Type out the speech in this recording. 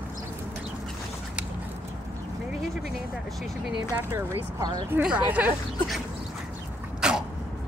Maybe he should be named. She should be named after a race car driver.